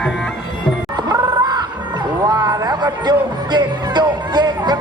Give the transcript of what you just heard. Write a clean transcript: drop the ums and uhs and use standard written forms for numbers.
ว่าแล้วก็จุกจิกจุกจิกกัน